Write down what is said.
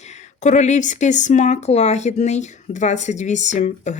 Королівський смак лагідний, 28.